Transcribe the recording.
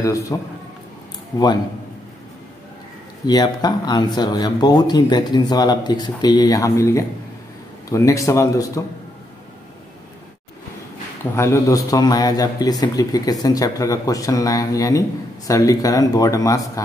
दोस्तों 1, ये आपका आंसर हो गया। बहुत ही बेहतरीन सवाल आप देख सकते हैं, ये यहाँ मिल गया। तो नेक्स्ट सवाल दोस्तों। तो हेलो दोस्तों, मैं आज आपके लिए सिंप्लीफिकेशन चैप्टर का क्वेश्चन लाया हूँ, यानी सरलीकरण बॉडमास का।